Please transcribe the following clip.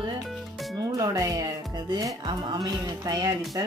நூலோடைய இது தயாரித்தல்.